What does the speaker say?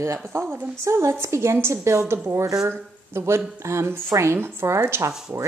Do that with all of them. So let's begin to build the border, the wood frame for our chalkboard.